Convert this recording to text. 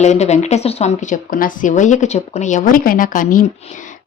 లేదంటే వెంకటేశ్వర స్వామికి చెప్పుకున్నా, శివయ్యకి చెప్పుకున్నా, ఎవరికైనా కానీ.